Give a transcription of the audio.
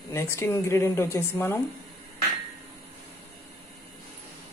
next ingredient వచ్చేసి మనం